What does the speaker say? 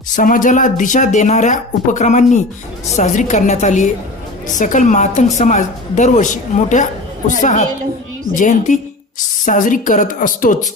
समाजाला दिशा देणाऱ्या उपक्रमांनी साजरी करण्यात आली आहे. सकल मातंग समाज दरवर्षी मोठ्या उत्साहात जयंती साजरी करत असतोच.